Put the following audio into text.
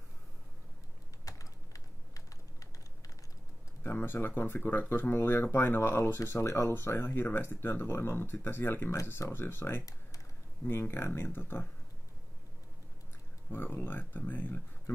Tämmöisellä konfiguraatiolla, koska mulla oli aika painava alus, jossa oli alussa ihan hirveästi työntövoimaa, mutta sitten tässä jälkimmäisessä osiossa ei niinkään, niin voi olla, että meillä.